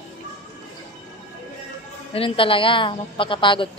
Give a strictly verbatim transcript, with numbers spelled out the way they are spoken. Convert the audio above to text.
Ganun talaga, magpakapagod.